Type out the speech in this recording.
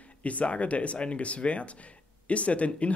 Ich sage, der ist einiges wert. Ist er denn